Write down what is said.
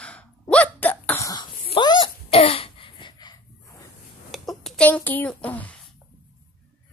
What the fuck? Thank you.